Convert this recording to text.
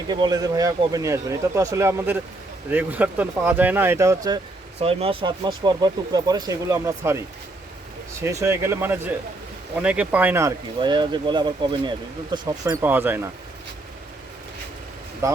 অনেকে বলে যে ভাইয়া কবে নিয়ে আসবেন, এটা তো আসলে আমাদের রেগুলার তো পাওয়া যায় না। এটা হচ্ছে 6 মাস 7 মাস পর পর টুকরা পরে সেগুলো আমরা ছাড়ি, শেষ হয়ে গেলে মানে যে অনেকে পায় না আর কি, ভাইয়া যে বলে আবার কবে নিয়ে আসবেন, এটা তো সবসময় পাওয়া যায় না। দাম।